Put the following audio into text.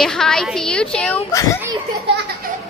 Hi to YouTube.